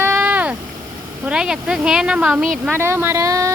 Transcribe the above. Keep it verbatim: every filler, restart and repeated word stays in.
อ ผู้ใดอยากตึกแฮน้ำบ่าวมีดมาเด้อมาเด้อ